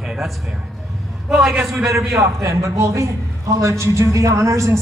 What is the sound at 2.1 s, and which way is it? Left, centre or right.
A man's voice, right.